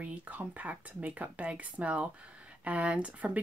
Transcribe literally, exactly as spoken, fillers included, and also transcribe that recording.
Compact makeup bag smell. And from